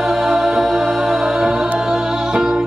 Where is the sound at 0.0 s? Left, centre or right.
Centre.